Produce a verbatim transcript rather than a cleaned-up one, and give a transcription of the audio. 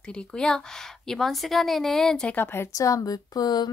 드리고요. 이번 시간에는 제가 발주한 물품